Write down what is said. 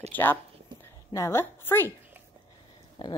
Good job. Nyla, free. And